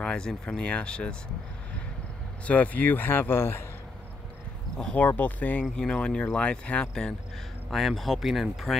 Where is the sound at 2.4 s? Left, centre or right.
Left.